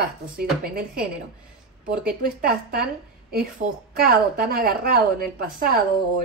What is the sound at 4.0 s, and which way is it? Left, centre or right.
A woman's voice, right.